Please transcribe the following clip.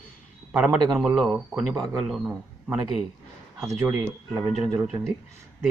పడమటి కనుమల్లో కొన్ని భాగాల్లోనూ మనకి హతజోడి లభించడం జరుగుతుంది.